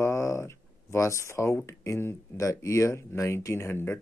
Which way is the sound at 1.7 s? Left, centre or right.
Left.